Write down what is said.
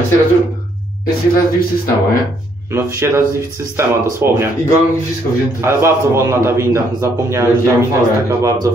Jest drift systemu, nie? No wsiada z lift systema, dosłownie. I gongi wszystko wzięte. Ale bardzo wolna ta winda. Zapomniałem, że ta winda jest taka bardzo.